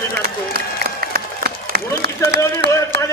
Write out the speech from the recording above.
टाकतो. म्हणून किशनरावनी डोळ्यात पाणी.